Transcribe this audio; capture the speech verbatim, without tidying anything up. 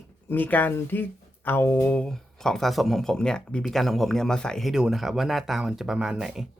มีการที่เอาของสะสมของผมเนี่ยบีบีกันของผมเนี่ยมาใส่ให้ดูนะครับ ว่าหน้าตามันจะประมาณไหน